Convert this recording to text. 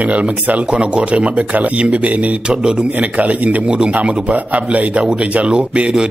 Général Macky Sall, kono goto e mabɓe kala yimɓeɓe eneni toɗɗo ɗum ene kala inde muɗum. Amadou Ba, Ablaye Daouda Diallo, ɓeɗo.